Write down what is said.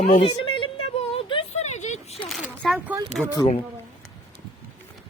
Olur. Benim elimde bu olduğu sürece hiçbir şey yapamam. Sen koy. Götür onu.